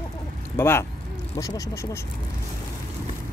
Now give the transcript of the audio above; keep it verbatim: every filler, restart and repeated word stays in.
বাবা বসো বসো বসো বসো।